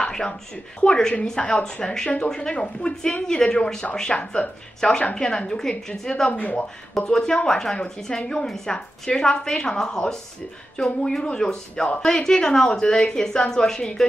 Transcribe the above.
上去，或者是你想要全身都是那种不经意的这种小闪粉、小闪片呢，你就可以直接的抹。我昨天晚上有提前用一下，其实它非常的好洗，就沐浴露就洗掉了。所以这个呢，我觉得也可以算作是一个。